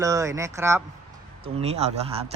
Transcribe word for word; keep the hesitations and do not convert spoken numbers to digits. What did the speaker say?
เลยนะครับ ตรงนี้เอาเดี๋ยวหา